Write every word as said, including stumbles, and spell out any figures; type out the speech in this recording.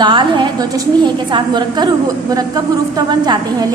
दाल है दो चश्मी है के साथ मुरक्कब मुरक्कब हुरूफ तो बन जाते हैं।